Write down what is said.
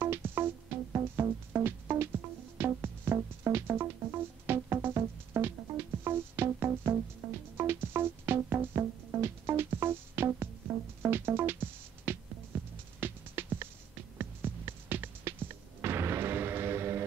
(no speech)